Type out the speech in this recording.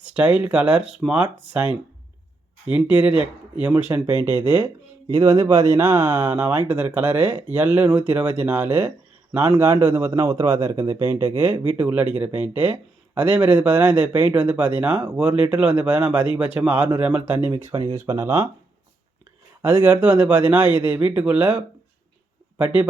Style colour smart shine interior emulsion paint இது. இது வந்து பார்த்திங்கன்னா நான் வாங்கிட்டு வந்த கலரு L124. 4 ஆண்டு வந்து பார்த்தீங்கன்னா உத்தரவாதம் இருக்குது இந்த பெயிண்ட்டுக்கு, வீட்டுக்கு உள்ளே அடிக்கிற பெயிண்ட்டு. அதேமாதிரி வந்து பார்த்தீங்கன்னா இந்த பெயிண்ட் வந்து பார்த்தீங்கன்னா 1 லிட்டரில் வந்து பார்த்தீங்கன்னா நம்ம அதிகபட்சமாக 600 ml தண்ணி மிக்ஸ் பண்ணி யூஸ் பண்ணலாம். அதுக்கு அடுத்து வந்து பார்த்தீங்கன்னா இது வீட்டுக்குள்ளே பட்டி.